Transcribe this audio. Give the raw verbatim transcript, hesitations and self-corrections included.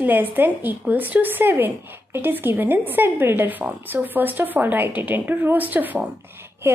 Less than equals to seven. It is given in set builder form. So first of all, write it into roster form. Here.